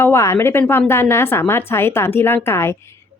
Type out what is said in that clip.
าหวานไม่ได้เป็นความดันนะ สามารถใช้ตามที่ร่างกาย